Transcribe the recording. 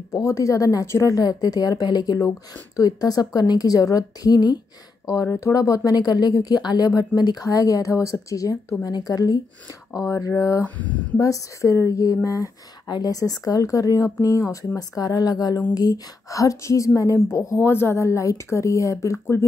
बहुत ही ज़्यादा नेचुरल रहते थे यार पहले के लोग, तो इतना सब करने की ज़रूरत थी नहीं। और थोड़ा बहुत मैंने कर लिया क्योंकि आलिया भट्ट में दिखाया गया था वो सब चीज़ें, तो मैंने कर ली। और बस फिर ये मैं आईलैशेस कर्ल कर रही हूँ अपनी, और फिर मस्कारा लगा लूँगी। हर चीज़ मैंने बहुत ज़्यादा लाइट करी है, बिल्कुल भी।